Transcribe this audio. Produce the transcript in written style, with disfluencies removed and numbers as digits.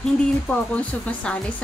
Hindi po ako sumasali sa